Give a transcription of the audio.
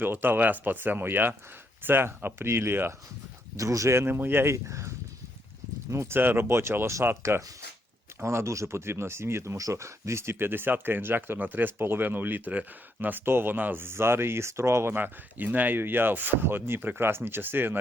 Ота Веспа — це моя, це Апрілія дружини моєї. Ну, це робоча лошадка. Вона дуже потрібна в сім'ї, тому що 250-ка інжектор на 3,5 літри на 100, вона зареєстрована, і нею я в одні прекрасні часи.